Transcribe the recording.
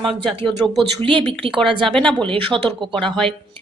তামাক জাতীয় দ্রব্য ঝুলিয়ে বিক্রি করা যাবে না বলে সতর্ক করা হয়।